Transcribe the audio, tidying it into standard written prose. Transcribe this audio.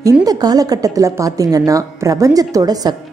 இந்த காலகட்டத்துல பாத்தீங்கன்னா பிரபஞ்சத்தோட சக்தி.